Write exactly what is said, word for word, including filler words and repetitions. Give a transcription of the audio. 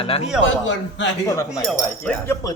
นะ เบี้ยวอ่ะ เปิดคนใหม่ เปิดมา เบี้ยวอ่ะเฮ้ยมึงจะเปิด